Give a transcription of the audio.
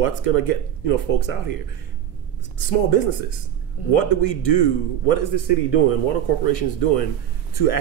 What's going to get folks out here? Small businesses. What do we do? What is the city doing? What are corporations doing to